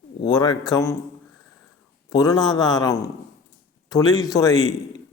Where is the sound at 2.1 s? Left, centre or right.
Centre.